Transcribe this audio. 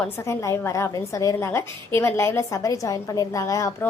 One second live வரேன் அப்படின்னு சொல்லியிருந்தாங்க. ஈவன் லைவ்ல சபரி ஜாயின் பண்ணியிருந்தாங்க. அப்புறம்